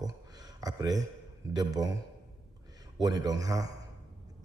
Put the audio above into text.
Après, debbo on woni ɗon haa.